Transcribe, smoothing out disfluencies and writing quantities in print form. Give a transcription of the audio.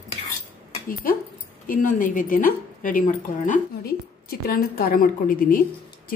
ಈಗ ಇನ್ನೊಂದು ನೈವೇದ್ಯನ ರೆಡಿ ಮಾಡ್ಕೊಳ್ಳೋಣ. ನೋಡಿ, ಚಿತ್ರಾನ್ನದ ಖಾರ ಮಾಡ್ಕೊಂಡಿದ್ದೀನಿ.